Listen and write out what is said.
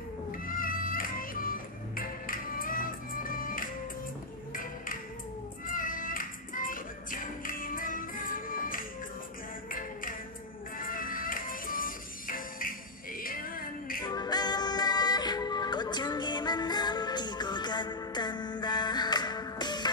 꽃향기만 남기고 갔단다.